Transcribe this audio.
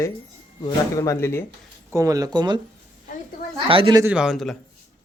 राखी पण बांधलेली आहे कोमलला. कोमल, काय दिलंय तुझ्या भावाने तुला?